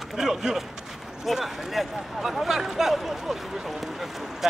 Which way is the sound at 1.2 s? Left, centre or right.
Centre.